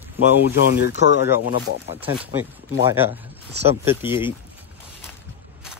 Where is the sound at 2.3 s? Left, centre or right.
Centre.